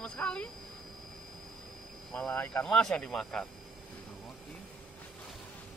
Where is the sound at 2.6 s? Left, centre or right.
Centre.